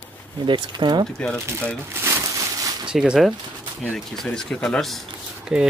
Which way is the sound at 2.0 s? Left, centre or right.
Right.